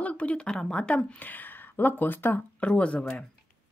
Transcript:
Будет ароматом Лакоста розовая.